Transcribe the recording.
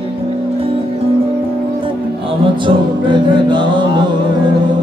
আমার চোখ বেঁধে দাও।